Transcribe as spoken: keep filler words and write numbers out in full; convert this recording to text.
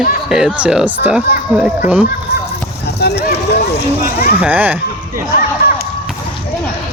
এই হচ্ছে অবস্থা দেখুন। হ্যাঁ।